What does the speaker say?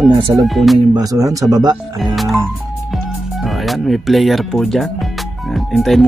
Nasa loob po niya yung basurahan sa baba. Ayan. So, ayan, may player po dyan. Ayan, hintayin.